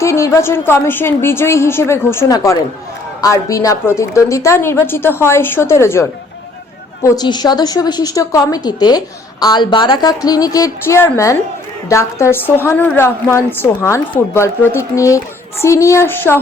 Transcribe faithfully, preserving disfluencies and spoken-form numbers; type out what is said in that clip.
নির্বাচন কমিশন বিজয়ী হিসেবে ঘোষণা করেন। আর বিনা প্রতিদ্বন্দ্বিতা নির্বাচিত হয় সতেরো জন। পঁচিশ সদস্য বিশিষ্ট কমিটিতে আল বারাকা ক্লিনিকের চেয়ারম্যান ডাক্তার সোহানুর রহমান সোহান ফুটবল প্রতীক নিয়ে সিনিয়র সহ।